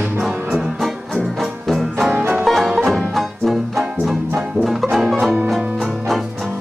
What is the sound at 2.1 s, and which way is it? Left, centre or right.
Music, right.